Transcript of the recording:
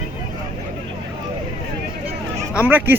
আমরা কি।